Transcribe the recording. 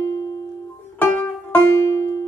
(no speech)